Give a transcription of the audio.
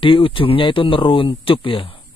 Di ujungnya itu neruncup ya.